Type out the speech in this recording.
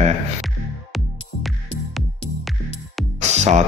साथ।